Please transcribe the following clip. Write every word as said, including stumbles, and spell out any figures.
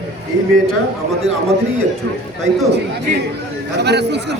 এই মেয়েটা আমাদের আমাদেরই একজন, তাই তো? এখন।